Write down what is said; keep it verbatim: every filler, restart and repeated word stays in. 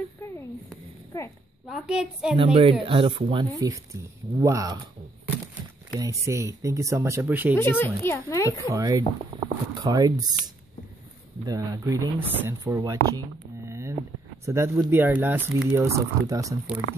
Correct. Rockets and Lakers. Numbered Out of one fifty. Wow. What can I say? Thank you so much. I appreciate this one. Yeah, the card, the cards, the greetings, and for watching. And so that would be our last videos of two thousand fourteen.